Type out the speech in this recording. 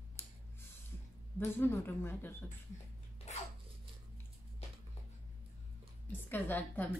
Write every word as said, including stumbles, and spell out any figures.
ብዙ ነው ደግሞ ያደረግሽው። እስከዛ።